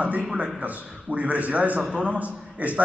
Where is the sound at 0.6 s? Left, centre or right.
Right.